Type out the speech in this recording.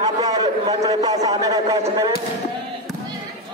यहाँ पर मंच के पास आने का कष्ट करें।